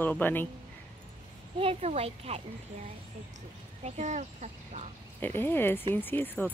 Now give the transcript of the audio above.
Little bunny. He has a white cat in tail. It's so cute. It's like a little puff ball. It is. You can see his little